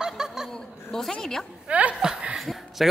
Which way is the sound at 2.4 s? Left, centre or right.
Centre.